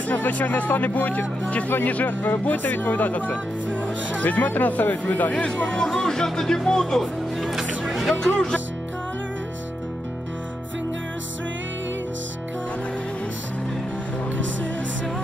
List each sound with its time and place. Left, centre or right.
0.1 s speech: left
5.7 s speech: centre
7.5 s music: centre